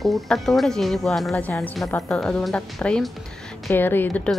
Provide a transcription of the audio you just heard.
കൂട്ടത്തോടെ ചീഞ്ഞ് പോകാനുള്ള ചാൻസ് ഉണ്ട്. അപ്പോൾ അതുകൊണ്ട് അത്രയും കെയർ ചെയ്തിട്ട്.